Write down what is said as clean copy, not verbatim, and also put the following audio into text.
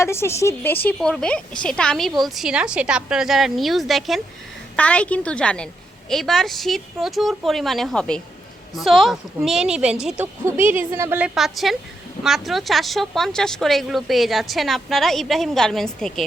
বাংলাদেশে শীত বেশি পড়বে সেটা আমি বলছি না, সেটা আপনারা যারা নিউজ দেখেন তারাই কিন্তু জানেন। এইবার শীত প্রচুর পরিমাণে হবে, সো নিয়ে নেবেন, যেহেতু খুবই রিজনেবলে পাচ্ছেন, মাত্র 450 করে এগুলো পেয়ে যাচ্ছেন আপনারা ইব্রাহিম গার্মেন্টস থেকে।